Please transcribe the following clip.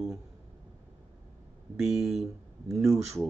be neutral.